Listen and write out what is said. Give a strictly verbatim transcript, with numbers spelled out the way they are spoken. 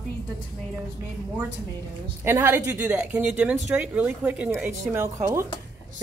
The tomatoes, made more tomatoes. And how did you do that? Can you demonstrate really quick in your H T M L code?